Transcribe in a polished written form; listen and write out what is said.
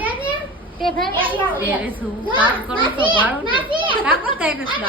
તે ભાઈ. ત્યારે શું કામ કરું તો ભાળું ને. કામ કઈ નથી.